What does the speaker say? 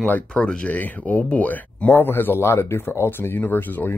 Like Protege. Oh boy. Marvel has a lot of different alternate universes or